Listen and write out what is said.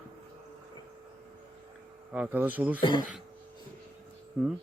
Arkadaş olursunuz. Hı?